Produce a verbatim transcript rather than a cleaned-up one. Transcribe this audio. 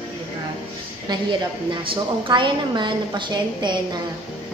Diba? Mahirap na. So, kung kaya naman ng pasyente na